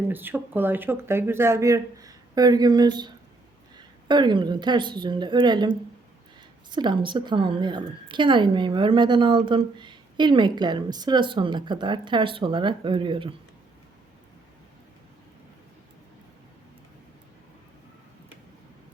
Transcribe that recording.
Çok kolay, çok da güzel bir örgümüz. Örgümüzün ters yüzünde örelim. Sıramızı tamamlayalım. Kenar ilmeğimi örmeden aldım. İlmeklerimi sıra sonuna kadar ters olarak örüyorum.